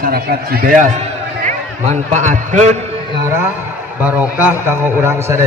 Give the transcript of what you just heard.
Masyarakat Cibeas manfaatkeun ngarah barokah kanggo urang sadaya.